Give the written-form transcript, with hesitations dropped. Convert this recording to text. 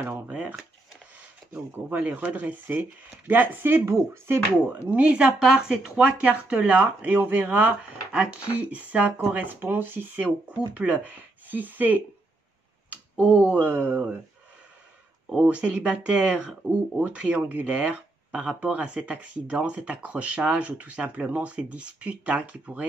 À l'envers. Donc, on va les redresser. Bien, c'est beau, c'est beau. Mis à part ces trois cartes-là, et on verra à qui ça correspond, si c'est au couple, si c'est au célibataire ou au triangulaire, par rapport à cet accident, cet accrochage ou tout simplement ces disputes, hein, qui pourraient